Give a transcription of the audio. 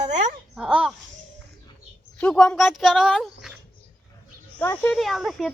એમ? હા. શું કામકાજ કરો હાલ? કશું નહીં, આપણે.